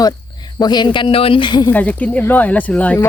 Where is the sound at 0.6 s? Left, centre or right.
Left.